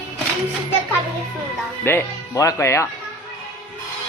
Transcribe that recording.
시작하겠습니다. 네, 뭐 할 거예요?